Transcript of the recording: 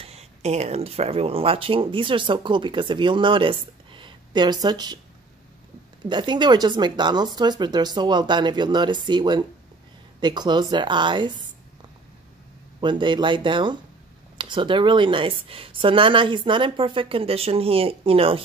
And for everyone watching, these are so cool because if you'll notice, they're such, I think they were just McDonald's toys, but they're so well done. If you'll notice, see when they close their eyes, when they lie down. So they're really nice. So Nana, he's not in perfect condition. He, you know,